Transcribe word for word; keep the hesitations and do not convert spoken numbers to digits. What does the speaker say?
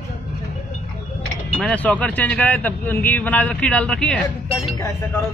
मैंने soccer change कराया तब उनकी भी बना रखी डाल रखी है। कैसे करो।